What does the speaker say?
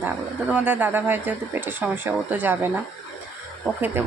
থাকলো। তো তোমাদের দাদা ভাইয়ের যেহেতু পেটের সমস্যা, ও তো যাবে না, ও খেতে।